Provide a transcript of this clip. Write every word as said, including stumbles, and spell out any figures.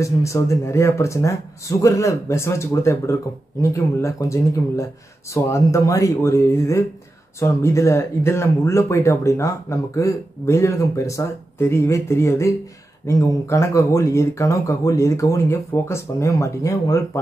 Miss ஆகுது, நிறையா பிரச்சனை. சுகரில் விஷம் வச்சு கொடுத்தா எப்படி இருக்கும்? இனிக்கும் இல்லை, கொஞ்சம் இனிக்கும் இல்லை. ஸோ அந்த மாதிரி ஒரு இது. ஸோ நம்ம இதில் இதில் நம்ம உள்ளே போயிட்டோம் அப்படின்னா நமக்கு வெளியுலகம் பெருசாக தெரியவே தெரியாது. நீங்கள் உங்கள் கணக்காகவோ எது கனவுக்காகவோ எதுக்காகவோ நீங்கள் ஃபோக்கஸ் பண்ணவே மாட்டீங்க. உங்களால்.